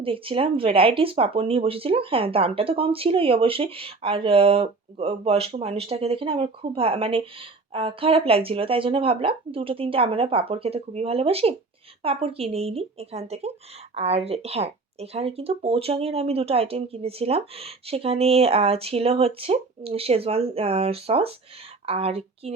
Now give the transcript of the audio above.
দেখছিলাম ভ্যারাইটিস পাঁপড় নিয়ে বসেছিল। হ্যাঁ, দামটা তো কম ছিলই অবশ্যই। আর বয়স্ক মানুষটাকে দেখে না আমার খুব মানে খারাপ লাগছিলো, তাই জন্য ভাবলাম দুটো তিনটে, আমরা পাঁপড় খেতে খুবই ভালোবাসি, পাঁপড় কিনেই নিই এখান থেকে। আর হ্যাঁ, এখানে কিন্তু পৌচংয়ের আমি দুটো আইটেম কিনেছিলাম। সেখানে ছিল হচ্ছে শেজওয়ান সস আর।